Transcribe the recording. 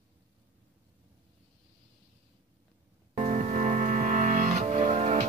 (no speech)